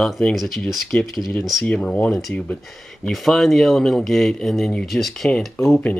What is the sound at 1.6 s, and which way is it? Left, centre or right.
Speech, centre.